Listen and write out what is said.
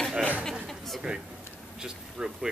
Okay, just real quick.